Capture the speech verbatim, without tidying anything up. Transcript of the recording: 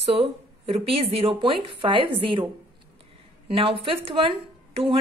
So rupees zero point five zero. Now fifth one, two.